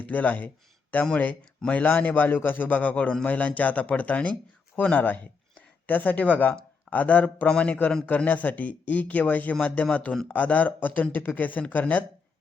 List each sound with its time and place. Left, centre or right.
0.0 s a man's voice: left